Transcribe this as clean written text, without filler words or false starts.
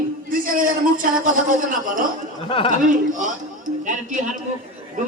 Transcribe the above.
বিচারে যেন মুখ চালা কথা কইতে না পারো। আমি তাহলে তুই হার মুখ।